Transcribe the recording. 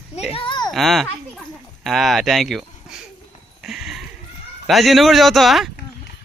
Thank you. రాజీ, నువ్వు కూడా చదువుతావా?